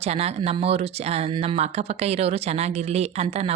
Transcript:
ನಮ್ಮವರು ನಮ್ಮ ಅಕ್ಕಪಕ್ಕ ಇರೋರು ಚೆನ್ನಾಗಿರಲಿ ಅಂತ ನಾವು.